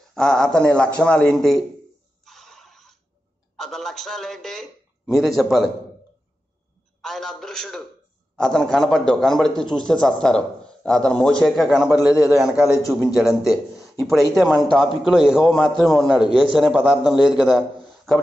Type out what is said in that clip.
అతని లక్షణాలు ఏంటి? అతని లక్షణాలు ఏంటి? మీరే చెప్పాలి. ఆయన అదృశ్యుడు. అతను కనపడితే చూస్తే చస్తారు. అతను మోషేక కనపడలేదు, ఏదో వెనకాలే చూపించాడు అంతే. ఇప్పుడైతే మన టాపిక్లో యెహోవా మాత్రమే ఉన్నాడు, యేసు అనే పదార్థం లేదు కదా. కాబట్టి.